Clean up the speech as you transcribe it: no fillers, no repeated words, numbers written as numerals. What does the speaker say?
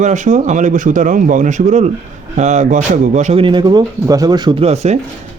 এবার আসো আমরা লিখবো সুতরাং ভগ্নাংশগুলোর গসাগু নির্ণয় করবো। গসাগুর সূত্র আছে।